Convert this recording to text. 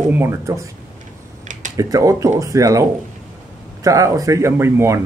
Uma ona tofi. E taoto o se alaoo, taa o se i'a mai moana.